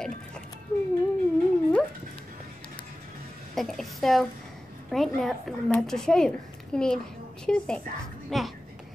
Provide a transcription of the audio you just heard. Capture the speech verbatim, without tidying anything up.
Okay, so right now I'm about to show you. You need two things. Nah.